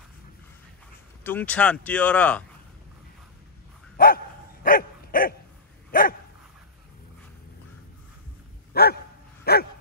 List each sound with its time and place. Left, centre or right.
1.2 s speech: centre
3.9 s dog: left
8.7 s dog: left